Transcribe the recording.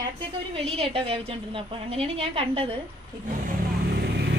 നേരത്തെയൊക്കെ ഒരു വെളിയിലേട്ടാ വേവിച്ചോണ്ടിരുന്നത്. അപ്പോൾ അങ്ങനെയാണ് ഞാൻ കണ്ടത്.